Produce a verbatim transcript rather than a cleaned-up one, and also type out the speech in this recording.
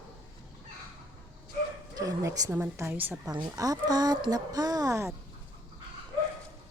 Okay, next naman tayo sa pang-apat na pot.